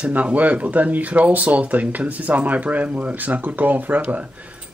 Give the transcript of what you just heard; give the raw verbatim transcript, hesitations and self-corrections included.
In that work. But then you could also think, and this is how my brain works, and I could go on forever.